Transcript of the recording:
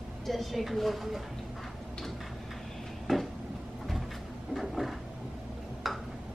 Just shake a little bit.